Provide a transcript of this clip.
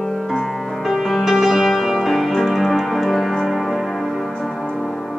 (no speech)